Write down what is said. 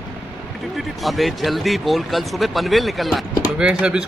अबे जल्दी बोल, कल सुबह पनवेल निकलना है। तो गाइस अब।